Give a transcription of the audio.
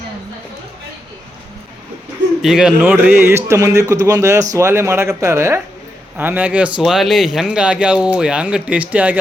ಈಗ ನೋಡ್ರಿ, ಇಷ್ಟು ಮಂದಿ ಕುತ್ಕೊಂಡು ಸುವಾಲೆ ಮಾಡಾಕತ್ತಾರೆ. ಆಮ್ಯಾಗ ಸುವಾಲೆ ಹೆಂಗೆ ಆಗ್ಯಾವು, ಹೆಂಗೆ ಟೇಸ್ಟಿ ಆಗ್ಯಾವ.